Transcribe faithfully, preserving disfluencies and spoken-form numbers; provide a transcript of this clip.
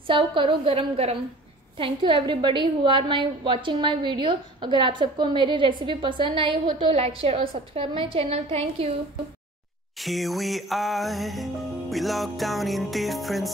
सर्व करो गरम गरम। Thank you everybody who are my watching my video. अगर आप सबको मेरी रेसिपी पसंद आई हो तो लाइक, शेयर और subscribe my channel. Thank you. Here we are, we locked down in different.